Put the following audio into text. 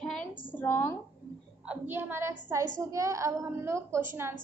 Hands wrong. अब ये हमारा एक्सरसाइज हो गया। अब हम लोग क्वेश्चन आंसर।